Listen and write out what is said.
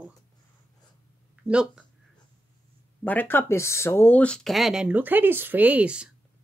Look, Buttercup is so scared, and look at his face.